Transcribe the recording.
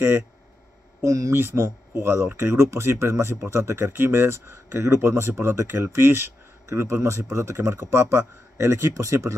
Que un mismo jugador, que el grupo siempre es más importante que Arquímedes, que el grupo es más importante que el Fish, que el grupo es más importante que Marco Pappa. El equipo siempre es lo